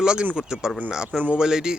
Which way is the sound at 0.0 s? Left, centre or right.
Right.